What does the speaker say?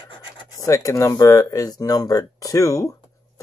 Second number is number 2.